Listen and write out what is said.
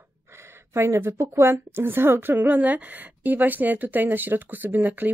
Fajne, wypukłe, zaokrąglone i właśnie tutaj na środku sobie nakleiłam.